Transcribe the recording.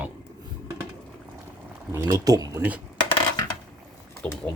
เมนูต้มมื้อนี้ ต้มของ